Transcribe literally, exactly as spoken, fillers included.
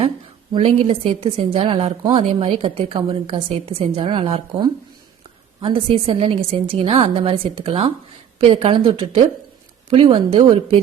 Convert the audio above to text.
முள்ளங்கியில் சேர்த்து செஞ்சாலும் நல்லாயிருக்கும். அதே மாதிரி கத்திரிக்காய் முருங்கைக்காய் சேர்த்து செஞ்சாலும் நல்லாயிருக்கும். அந்த சீசனில் நீங்கள் செஞ்சீங்கன்னா அந்த மாதிரி சேர்த்துக்கலாம். இப்போ இதை கலந்து விட்டுட்டு புளி வந்து ஒரு பெரிய